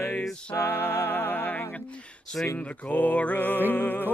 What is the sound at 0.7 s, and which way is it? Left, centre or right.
Music, left.